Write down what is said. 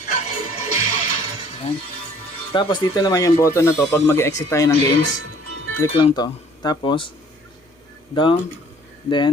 Ayan. Tapos dito naman yung button na to, pag mag-exit tayo ng games, click lang to. Tapos, down, then